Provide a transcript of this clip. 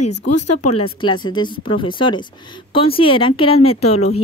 Disgusto por las clases de sus profesores. Consideran que las metodologías